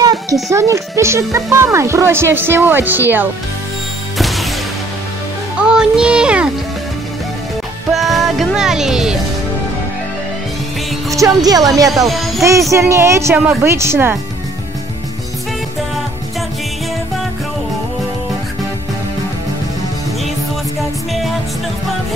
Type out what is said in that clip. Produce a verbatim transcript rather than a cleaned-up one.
Порядке, Соник спешит на помощь. Проще всего, чел. О, нет! Погнали! В чем дело, Метал? Ты сильнее, чем обычно. Цвета яркие вокруг, несусь как смерч.